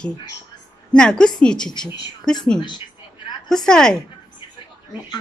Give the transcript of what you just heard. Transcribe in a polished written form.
На, кусни чуть-чуть, кусни. Кусай.